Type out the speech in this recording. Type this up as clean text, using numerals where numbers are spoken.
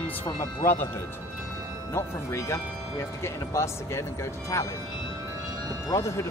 From a brotherhood, not from Riga. We have to get in a bus again and go to Tallinn. The Brotherhood.